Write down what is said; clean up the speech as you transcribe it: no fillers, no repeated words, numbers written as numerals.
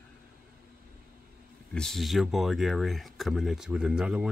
This is your boy Gary coming at you with another one.